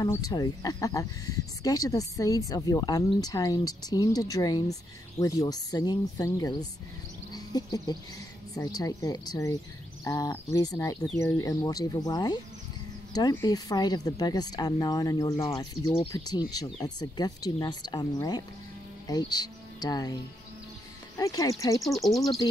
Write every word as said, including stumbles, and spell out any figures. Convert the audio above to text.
Or two. Scatter the seeds of your untamed tender dreams with your singing fingers. So take that to uh, resonate with you in whatever way. Don't be afraid of the biggest unknown in your life, your potential. It's a gift you must unwrap each day. Okay, people, all the best.